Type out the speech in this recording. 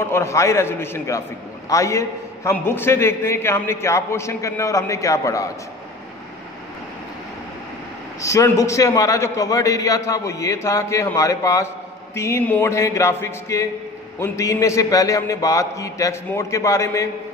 और high resolution graphic mode. आइए हम बुक से देखते हैं कि हमने क्या पोर्शन करना है और हमने क्या पढ़ा आज। स्टूडेंट, बुक से हमारा जो कवर्ड एरिया था वो ये था कि हमारे पास तीन मोड हैं ग्राफिक्स के। उन तीन में से पहले हमने बात की टेक्स्ट मोड के बारे में।